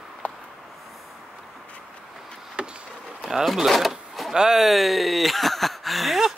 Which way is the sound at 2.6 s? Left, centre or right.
Right.